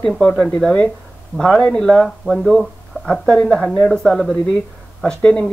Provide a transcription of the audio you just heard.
Important ಇದ್ದಾವೆ. ಭಾಳ ಏನಿಲ್ಲ, ಒಂದು 10ರಿಂದ 12 ಸಾಲು ಬರೀರಿ ಅಷ್ಟೇ ನಿಮಗೆ.